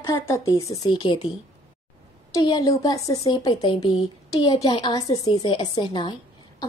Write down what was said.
ဖက်သက်သေစစ်ဆေးခဲ့သည်။တရားလိုဘက်စစ်ဆေးပိတ်သိမ်းပြီးတရားပြိုင်အားစစ်ဆေးဆဲအဆင့်၌ အ